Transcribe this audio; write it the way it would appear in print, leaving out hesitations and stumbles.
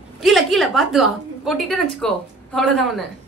கீழே கீழே பாத்து வா, கொட்டிட்டேன்னு வச்சுக்கோ, அவ்வளவுதான் ஒண்ணு.